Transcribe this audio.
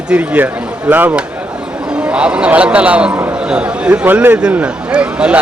வச்சிருக்கிய லாபம். லாபம் தான், வளர்த்தா லாபம். இது பல்லு எதுன்னு? பல்லு.